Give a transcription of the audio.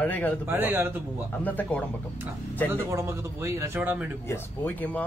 പഴയ കാലത്ത് പോവാ. അന്നത്തെ കോടമ്പക്കം, അന്നത്തെ കോടമ്പക്കത്ത് പോയി രക്ഷപ്പെടാൻ വേണ്ടി പോവാ. പോയി കഴിയുമ്പോ.